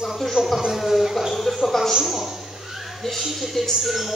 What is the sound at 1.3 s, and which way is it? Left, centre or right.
Speech, centre.